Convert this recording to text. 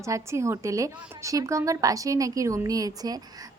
যাচ্ছি হোটেলে, শিবগঙ্গার পাশেই নাকি রুম নিয়েছে।